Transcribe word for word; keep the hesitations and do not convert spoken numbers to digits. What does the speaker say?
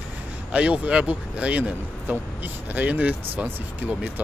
Aí o verbo rennen. Então, ich renne zwanzig Kilometer.